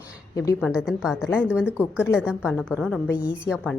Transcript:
எப்படி பண்ணுறதுன்னு பார்த்துடலாம். இது வந்து குக்கரில் தான் பண்ண போகிறோம். ரொம்ப ஈஸியாக.